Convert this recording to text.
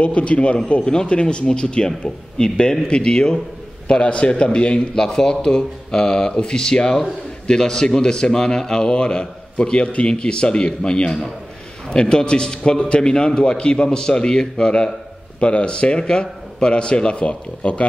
Vou continuar um pouco, não temos muito tempo. E Ben pediu para hacer também a foto oficial de la segunda semana ahora, porque ele tem que salir mañana. Entonces, terminando aqui, vamos salir para cerca para hacer la foto, ¿ok?